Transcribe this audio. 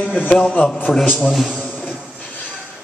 The belt up for this one.